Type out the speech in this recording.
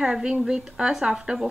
Having with us after.